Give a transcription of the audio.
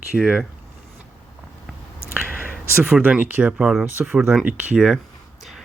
2'ye, 0'dan 2'ye, pardon, 0'dan 2'ye.